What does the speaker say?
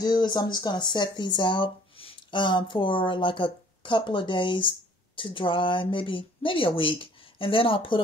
Do is I'm just going to set these out for like a couple of days to dry, maybe a week, and then I'll put